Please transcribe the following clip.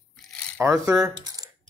Arthur.